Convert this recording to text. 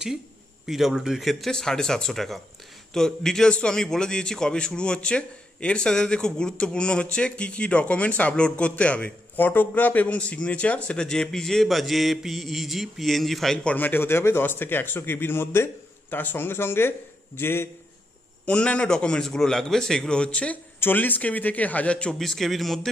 পিডব্লিউডির ক্ষেত্রে 750 টাকা। তো ডিটেলস তো আমি বলে দিয়েছি কবে শুরু হচ্ছে। এর সাথে সাথে খুব গুরুত্বপূর্ণ হচ্ছে কি কি ডকুমেন্টস আপলোড করতে হবে। ফটোগ্রাফ এবং সিগনেচার, সেটা জেপিজে বা JPEG PNG file ফরম্যাটে হতে হবে 10 থেকে 100 কেবির মধ্যে। তার সঙ্গে সঙ্গে যে অন্যান্য ডকুমেন্টসগুলো লাগবে সেগুলো হচ্ছে 40 কেবি থেকে 1024 কেবির মধ্যে।